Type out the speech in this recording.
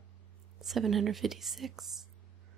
756.